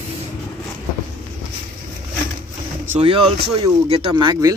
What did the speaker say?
So here also you get a mag wheel.